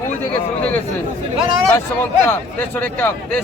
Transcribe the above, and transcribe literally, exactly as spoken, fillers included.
ওই গেছে, ওই গেছে। বাইশশো পঞ্চাশ, দেড়শো টাকা।